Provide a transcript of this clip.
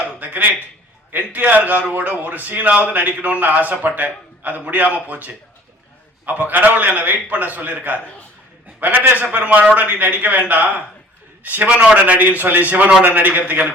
The great NTR காருவோட ஒரு சீனாவது நடிக்கணும்னு ஆசைப்பட்டேன். அது முடியாம போச்சு. அப்ப கடவுள் என்னை வெயிட் பண்ண சொல்லியிருக்காரு. வெங்கடேச பெருமாளோட நீ நடிக்க வேண்டாம், சிவனோட நடின்னு சொல்லி சிவனோட நடிக்கிறதுக்கு எனக்கு.